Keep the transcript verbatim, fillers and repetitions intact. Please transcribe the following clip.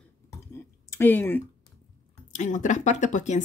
En, en otras partes, pues quién